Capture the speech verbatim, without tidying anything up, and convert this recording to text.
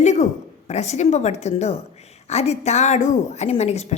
వెలుగు ప్రసరింపబడుతుందో అది తాడు అని మనకి స్పష్టం.